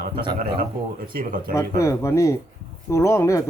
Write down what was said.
จังซั่นก็ได้ครับปู่ เอฟซีไปเข้าใจอยู่ครับ บัดนี้ตัวรองเด้อ